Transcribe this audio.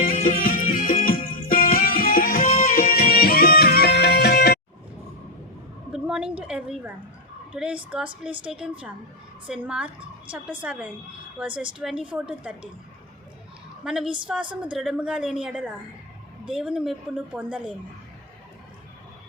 Good morning to everyone. Today's Gospel is taken from St. Mark chapter 7, verses 24 to 30. మన విశ్వాసము దృఢముగా లేని ఎడల దేవుని మెప్పును పొందలేము.